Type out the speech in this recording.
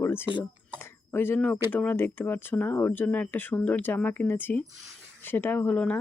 পড়েছিল, ওই জন্য ওকে তোমরা দেখতে পাচ্ছ না। ওর জন্য একটা সুন্দর জামা কিনেছি, সেটাও হলো না।